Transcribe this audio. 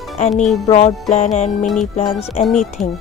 Any broad plan and mini plans, anything.